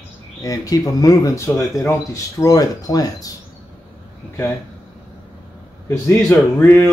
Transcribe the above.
and keep them moving so that they don't destroy the plants. Okay? Because these are